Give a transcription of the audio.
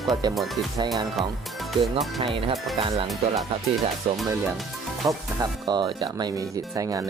ก็จะหมดสิทธิ์ใช้งานของเกืองงอกไฮนะครับประการหลังตัวหลักครับที่สะสมใบเหลืองครบนะครับ ก็จะไม่มีสิทธิ์ใช้งาน